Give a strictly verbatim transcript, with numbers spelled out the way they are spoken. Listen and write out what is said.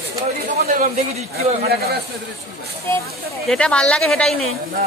যেটা ভাল লাগে সেটাই নে।